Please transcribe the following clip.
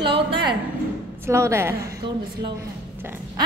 Slow ដែរ Slow ដែរ កូនវា slow ដែរ ចា។